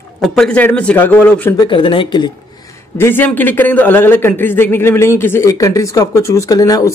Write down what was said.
ऊपर की साइड में शिकागो वाले ऑप्शन पे कर देना है क्लिक। जैसे हम क्लिक करेंगे तो अलग अलग कंट्रीज देखने के लिए मिलेंगी। किसी एक कंट्रीज को आपको चूज कर लेना है।